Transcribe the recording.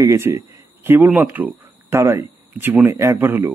গেছে, কেবলমাত্র তারাই জীবনে একবার হলেও।